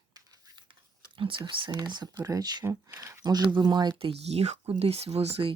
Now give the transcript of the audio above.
Це все я заперечую. Може, ви маєте їх кудись возити.